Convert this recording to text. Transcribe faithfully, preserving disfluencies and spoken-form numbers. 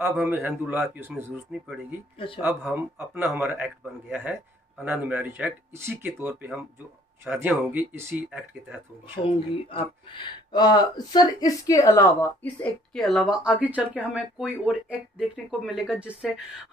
अब हमें हिंदू लॉ की उसमें ज़रूरत नहीं पड़ेगी। अच्छा। अब हम अपना हमारा एक्ट बन गया है आनंद मैरिज एक्ट, इसी के तौर पे हम जो शादियां होंगी इसी एक्ट के तहत होंगी होंगी। आप आ, सर इसके अलावा, इस एक्ट के अलावा आगे चल के हमें कोई और एक्ट देखने को मिलेगा जिससे?